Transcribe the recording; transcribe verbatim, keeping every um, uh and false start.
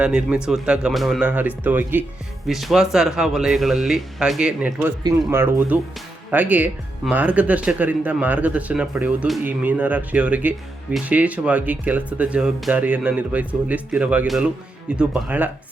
ನಿರ್ಮಿಸುವತ್ತ ಗಮನವನ್ನು ಹರಿಸ್ತಾ ಹೋಗಿ. ವಿಶ್ವಾಸಾರ್ಹ ವಲಯಗಳಲ್ಲಿ ಹಾಗೆ ನೆಟ್ವರ್ಕಿಂಗ್ ಮಾಡುವುದು, ಹಾಗೆ ಮಾರ್ಗದರ್ಶಕರಿಂದ ಮಾರ್ಗದರ್ಶನ ಪಡೆಯುವುದು ಈ ಮೀನರಾಶಿಯವರಿಗೆ ವಿಶೇಷವಾಗಿ ಕೆಲಸದ ಜವಾಬ್ದಾರಿಯನ್ನು ನಿರ್ವಹಿಸುವಲ್ಲಿ ಸ್ಥಿರವಾಗಿರಲು ಇದು ಬಹಳ.